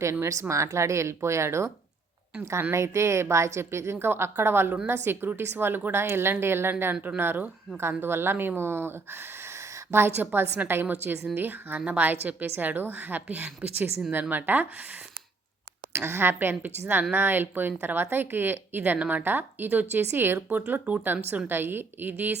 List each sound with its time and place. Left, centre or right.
0.0 s a woman's voice: right
2.7 s a woman's voice: right
9.9 s a woman's voice: right
16.0 s speech: right
21.4 s speech: right